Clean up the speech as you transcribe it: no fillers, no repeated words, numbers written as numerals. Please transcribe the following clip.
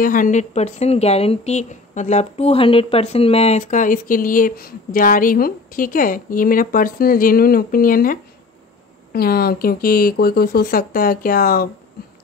100% guarantee, मतलब 200% मैं इसके लिए जा रही हूँ, ठीक है। ये मेरा personal genuine opinion है, क्योंकि कोई कोई सोच सकता है क्या।